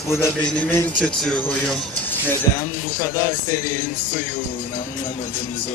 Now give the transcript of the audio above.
Bu da benim en kötü huyum. Neden bu kadar serin suyun, anlamadım.